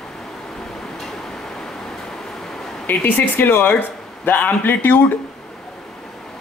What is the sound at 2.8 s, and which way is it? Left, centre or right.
Speech, left.